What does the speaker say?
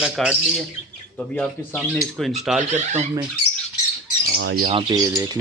काट ली है, तो अभी आपके सामने इसको इंस्टॉल करता हूँ मैं। यहाँ पे ये देख लें।